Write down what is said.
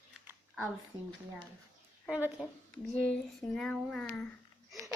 Al seninki yavrum. Hani bakayım. Bir Allah.